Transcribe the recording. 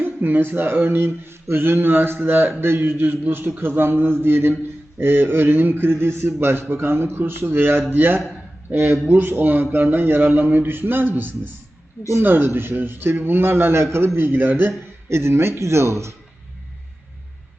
Yok mu? Mesela örneğin özel üniversitelerde %100 burslu kazandınız diyelim. Öğrenim kredisi, başbakanlık kursu veya diğer burs olanaklarından yararlanmayı düşünmez misiniz? Bunları da düşünürüz. Tabii bunlarla alakalı bilgiler de edinmek güzel olur.